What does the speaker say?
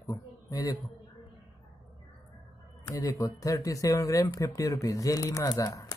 ये देखो, ये देखो, 37 gram, 50 rupees, jelly Maaza.